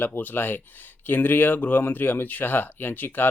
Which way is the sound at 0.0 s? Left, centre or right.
Left.